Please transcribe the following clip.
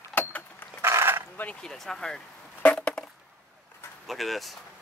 Bunny Kita, it's not hard. Look at this.